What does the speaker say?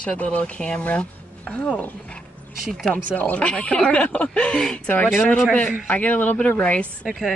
Show the little camera. Oh. She dumps it all over my car. So I get a little bit of rice. Okay.